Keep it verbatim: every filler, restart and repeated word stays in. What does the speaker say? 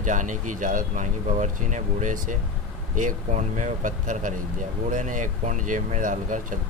जाने की इजाज़त मांगी। बावर्ची ने बूढ़े से एक पौंड में वह पत्थर खरीद लिया। बूढ़े ने एक पौंड जेब में डालकर चल।